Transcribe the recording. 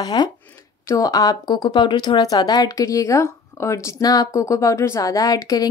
है, तो आप कोको पाउडर थोड़ा ज़्यादा ऐड करिएगा और जितना आप कोको पाउडर ज़्यादा ऐड करेंगे।